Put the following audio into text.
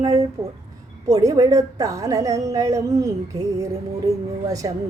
പൊടിപെടുത്താനനങ്ങളും കീറി മുറിഞ്ഞു വശം.